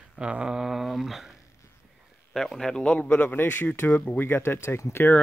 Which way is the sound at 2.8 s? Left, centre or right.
Left.